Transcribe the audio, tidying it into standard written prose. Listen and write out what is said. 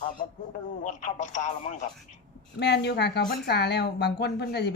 ครับ วันที่ 1 วันเข้าพรรษาแล้วมั้งครับ แม่นอยู่ค่ะ เข้าพรรษาแล้ว บางคนเพิ่นก็สิ